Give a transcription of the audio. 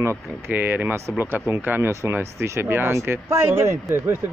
Che è rimasto bloccato un camion su una strisce bianche. Poi queste.